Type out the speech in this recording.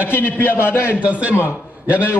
Lakini pia baadaye nitasema yanayo.